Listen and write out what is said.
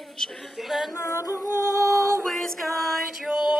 Let love always guide your